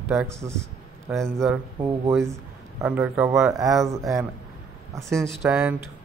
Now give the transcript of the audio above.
Texas Ranger who goes undercover as an assistant.